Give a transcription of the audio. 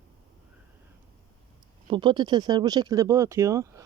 Bu patatesler bu şekilde boğatıyor.